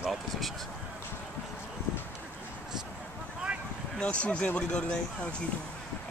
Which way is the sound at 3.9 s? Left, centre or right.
Left.